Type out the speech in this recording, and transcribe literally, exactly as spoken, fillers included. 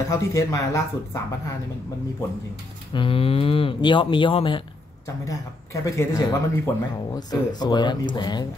แต่เท่าที่ test มาล่าสุด สามพันห้าร้อยนี่มันมันมีผลจริง อืมยี่ห้อมียี่ห้อไหมฮะ จำไม่ได้ครับ แค่ไป test เฉยๆว่ามันมีผลไหม โอ้โห เออ สวย ปรากฏว่ามีผล แหม